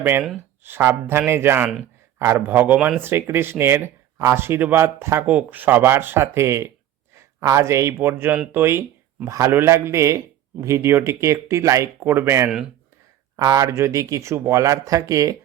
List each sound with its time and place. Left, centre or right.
0.6 s speech: right
5.2 s a man's voice: centre; by 12.5 s right
12.5 s speech: centre
13.3 s speech: right